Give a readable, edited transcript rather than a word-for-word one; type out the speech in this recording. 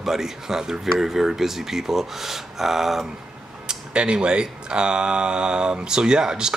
Buddy. They're very, very busy people. Anyway, so yeah, just